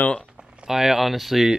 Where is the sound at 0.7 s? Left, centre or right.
Centre.